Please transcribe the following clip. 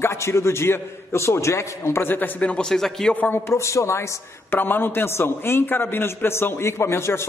Gatilho do Dia. Eu sou o Jack, é um prazer estar recebendo vocês aqui. Eu formo profissionais para manutenção em carabinas de pressão e equipamentos de airsoft.